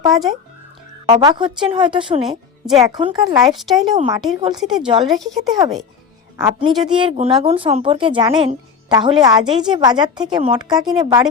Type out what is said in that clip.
পাওয়া যায়। অবাক হচ্ছেন হয়তো শুনে যে এখনকার লাইফস্টাইলেও মাটির কলসিতে জল রেখে খেতে হবে। আপনি যদি এর গুণাগুণ সম্পর্কে জানেন, তাহলে আজই যে বাজার থেকে মটকা কিনে বাড়ি।